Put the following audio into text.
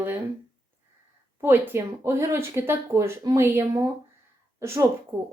Потім огірочки також миємо, жопку.